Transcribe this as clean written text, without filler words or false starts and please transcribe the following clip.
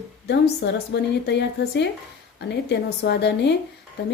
એકદમ સરસ બનીને તૈયાર થશે અને તેનો સ્વાદ અને તમે.